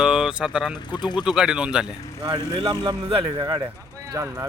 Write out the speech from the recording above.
साधारण कुठून कुठून गाडी नोंद झाली? गाडी लई लांब लांब झाल्या त्या गाड्या, जालना.